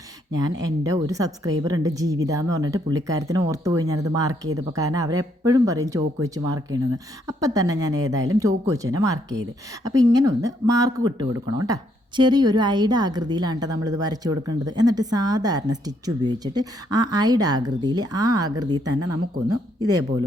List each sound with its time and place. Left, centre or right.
0.6 s speech: centre